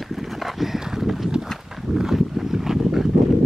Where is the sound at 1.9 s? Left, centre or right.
Centre.